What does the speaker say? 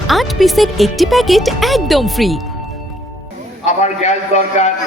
8 পিসের একটি প্যাকেট একদম ফ্রি। আমার গ্যাস দরকার।